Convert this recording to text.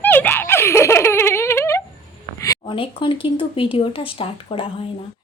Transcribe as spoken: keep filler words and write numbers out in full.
অনেকক্ষণ কিন্তু ভিডিওটা স্টার্ট করা হয় না।